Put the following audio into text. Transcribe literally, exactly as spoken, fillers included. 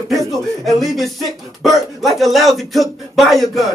Pistol and leave your shit burnt like a lousy cook by a gun.